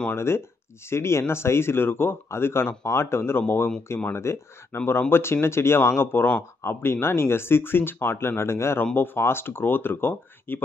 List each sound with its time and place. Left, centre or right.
0.1 s speech: left